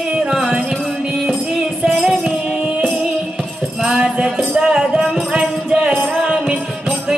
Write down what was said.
جيران بذي سلمي ما زجت دمعا جرى من.